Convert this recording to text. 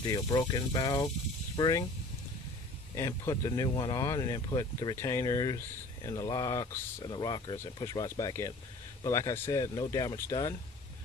The broken valve spring and put the new one on, and then put the retainers and the locks and the rockers and push rods back in. But like I said, no damage done.